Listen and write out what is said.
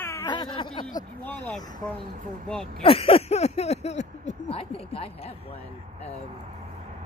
Go to the wildlife department for a bobcat. I think I have one.